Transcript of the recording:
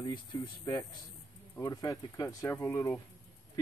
These two specks. I would have had to cut several little